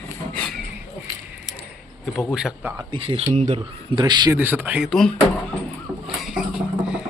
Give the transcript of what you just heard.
ते बघू शकता, अतिशय सुंदर दृश्य दिसत आहे इथून.